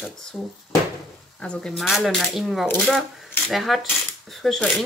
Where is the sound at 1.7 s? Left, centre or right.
Centre.